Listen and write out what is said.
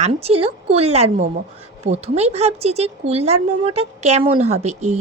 নাম ছিল কুল্লার মোমো। প্রথমেই ভাবছি যে কুল্লার মোমোটা কেমন হবে, এই।